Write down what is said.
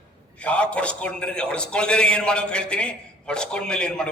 Shock ಹೊಡ್ಸ್ಕೊಂಡ್ರೆ, ಹೊಡ್ಸ್ಕೊಳ್ದೇ ಏನ್ ಮಾಡೋಕೆ ಹೇಳ್ತೀನಿ, ಹೊಡ್ಸ್ಕೊಂಡ್ಮೇಲೆ ಏನ್ ಮಾಡ್ಬೇಕು.